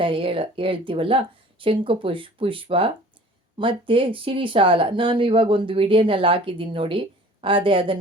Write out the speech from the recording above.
ಹೇಳ್ತೀವಲ್ಲ, ಶಂಕು ಪುಷ್ಪ ಮತ್ತು ಶಿರಿಸಾಲ. ನಾನು ಇವಾಗ ಒಂದು ವಿಡಿಯೋನಲ್ಲಿ ಹಾಕಿದ್ದೀನಿ ನೋಡಿ, ಅದೇ ಅದನ್ನು.